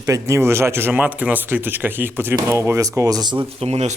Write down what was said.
5 днів лежать уже матки у нас в кліточках, їх потрібно обов'язково заселити, тому не.